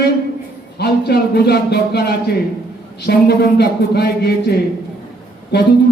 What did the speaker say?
হালচাল বোঝার দরকার আছে, সংগঠনটা কোথায় গিয়েছে, কতদূর।